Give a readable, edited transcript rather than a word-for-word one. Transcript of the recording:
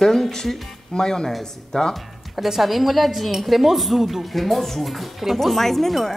Bastante maionese, tá? Pra deixar bem molhadinho, cremosudo. Cremosudo. Quanto mais, melhor.